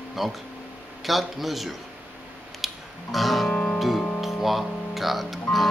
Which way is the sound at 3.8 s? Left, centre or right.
Centre.